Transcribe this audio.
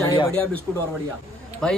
बढ़िया बिस्कुट और बढ़िया। भाई।